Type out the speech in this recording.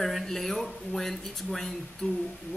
Parent layout, well, it's going to